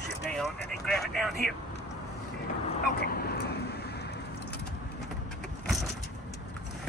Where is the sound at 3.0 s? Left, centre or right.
Left.